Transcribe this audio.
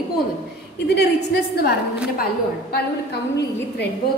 പോകുന്നത്. ഇതിന്റെ റിച്ച്നെസ് എന്ന് പറയുന്നത് ഇതിന്റെ പല്ലുവാണ്. പല്ലുവിൽ completely thread work.